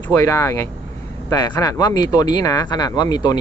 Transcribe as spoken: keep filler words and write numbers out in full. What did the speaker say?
ช่วยได้ไง แต่ขนาดว่ามีตัวนี้นะ ขนาดว่ามีตัว